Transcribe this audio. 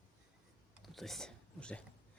Тут ось вже.